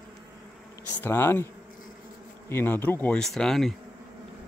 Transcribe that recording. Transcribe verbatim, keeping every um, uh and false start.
Strani i na drugoj strani.